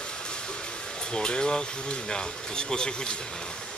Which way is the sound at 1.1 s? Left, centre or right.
Left.